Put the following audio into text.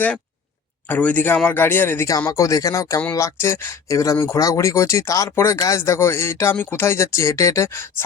আর ওইদিকে আমার গাড়ি, আর এদিকে আমাকেও দেখে নাও কেমন লাগছে। এবার আমি ঘোরাঘুরি করছি। তারপরে গাছ দেখো, এইটা আমি কোথায় যাচ্ছি হেঁটে হেঁটে।